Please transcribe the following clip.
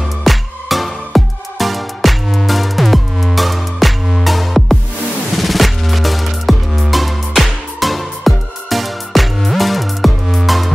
(no speech)